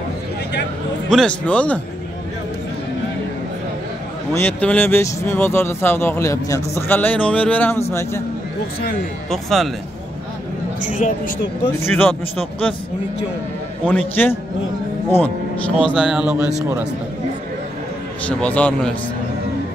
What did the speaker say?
Bu nechi pul bo'ldi? 17 million 500 ming bozorda savdo qilyapti. Qiziqqanlarga nomer beramizmi aka? 90lik. 90lik. 369 369 12 10. 12 10. Ishqibozlarning aloqaga chiqaverasizlar. Ishi bozorni bersin.